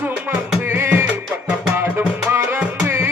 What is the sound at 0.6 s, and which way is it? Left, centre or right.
Music, right.